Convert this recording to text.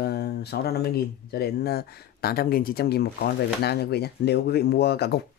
650.000 cho đến 800.000, 900.000 một con về Việt Nam nha quý vị nhé. Nếu quý vị mua cả cục.